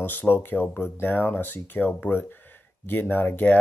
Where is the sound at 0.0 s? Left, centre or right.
Left.